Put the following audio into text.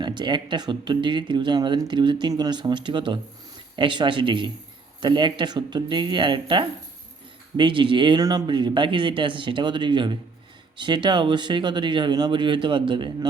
আচ্ছা, একটা 70 ডিগ্রি ত্রিভুজ, আমরা জানি ত্রিভুজের তিন কোণের সমষ্টি কত? 180 ডিগ্রি। তাহলে একটা 70 ডিগ্রি আর একটা 20 ডিগ্রি, এই হলো 90 ডিগ্রি। বাকি যেটা আছে সেটা কত ডিগ্রি হবে? সেটা অবশ্যই কত ডিগ্রি হবে? 90 ডিগ্রি হতে বাধ্য হবে।